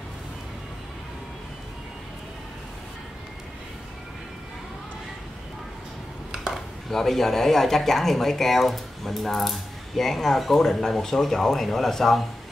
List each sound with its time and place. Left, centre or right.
6.4 s speech: centre